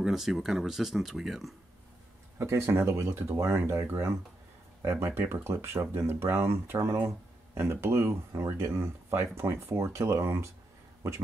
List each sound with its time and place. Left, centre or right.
0.0 s speech: centre
2.3 s speech: right